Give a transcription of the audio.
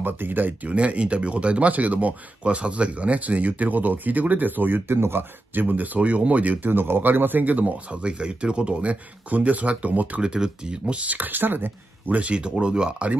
張っていきたいっていうね、インタビュー答えてましたけども、これは里崎がね、常に言ってることを聞いてくれてそう言ってるのか、自分でそういう思いで言ってるのか分かりませんけども、里崎が言ってることをね、組んでそうやって思ってくれてるっていう、もしかしたらね、嬉しいところではあり